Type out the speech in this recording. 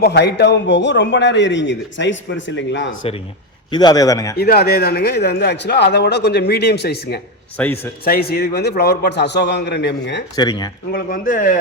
ஹைட்டாகவும் போகும், ரொம்ப நேரம் எரியுங்க. இது சைஸ் பெருசு இல்லைங்களா? சரிங்க. இது அதே தானுங்க. இது அதே தானுங்க. இது வந்து ஆக்சுவலாக அதை விட கொஞ்சம் மீடியம் சைஸுங்க. சைஸ். இதுக்கு வந்து ஃப்ளவர் பாட்ஸ் அசோகாங்கிற நேமுங்க. சரிங்க. உங்களுக்கு வந்து